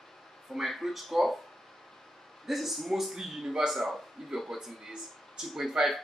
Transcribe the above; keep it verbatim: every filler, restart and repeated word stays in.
For my crotch curve, this is mostly universal if you're cutting this, two point five.